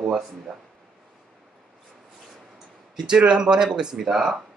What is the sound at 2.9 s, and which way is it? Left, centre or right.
Speech, right.